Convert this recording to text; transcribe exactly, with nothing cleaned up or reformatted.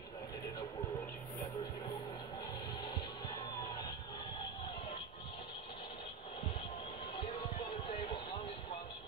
Landed in a world you never knew. Get him up on the table. Longest.